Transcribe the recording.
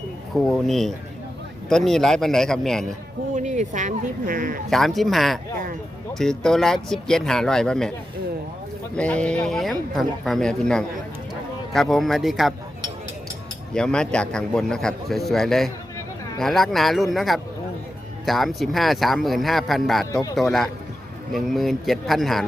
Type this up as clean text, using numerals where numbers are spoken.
คู่นี่ต้นนี้หลายปันไหนครับแม่นี่ คู่นี่35 35 จ้า ถือตัวละ17,500ป่ะแม่ เออ แม่พ่อแม่พี่น้อง ครับผมสวัสดีครับ เดี๋ยวมาจากข้างบนนะครับ สวยๆเลยน่ารักน่ารุ่นนะครับ เออ 35 35,000 บาทตกตัวละ17,500